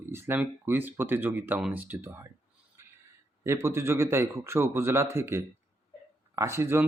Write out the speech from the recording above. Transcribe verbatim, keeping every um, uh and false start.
Islamic quiz প্রতিযোগিতা অনুষ্ঠিত হয়। এই প্রতিযোগিতায় খোকসা উপজেলা থেকে আশি জন।